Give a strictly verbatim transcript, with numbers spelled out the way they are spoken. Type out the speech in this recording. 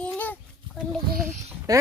കൊണ്ടുപോയി.